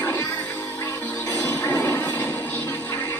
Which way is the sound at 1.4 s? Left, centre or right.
Left.